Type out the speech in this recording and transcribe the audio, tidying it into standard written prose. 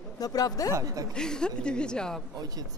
Naprawdę? Tak. Nie wiedziałam. Ojciec.